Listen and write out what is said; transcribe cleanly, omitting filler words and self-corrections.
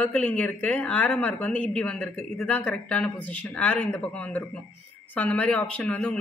Circle இங்கே இருக்குது, ஆரோ mark வந்து இப்படி வந்திருக்கு. இதுதான் கரெக்டான பொசிஷன். ஆரோ இந்த பக்கம் வந்திருக்கணும். ஸோ அந்த மாதிரி ஆப்ஷன் வந்து உங்களுக்கு.